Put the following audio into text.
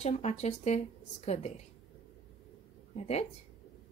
Facem aceste scăderi. Vedeți?